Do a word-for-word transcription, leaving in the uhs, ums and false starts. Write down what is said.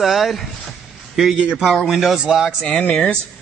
Side. Here you get your power windows, locks, and mirrors.